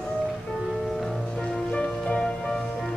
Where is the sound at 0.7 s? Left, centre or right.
Centre.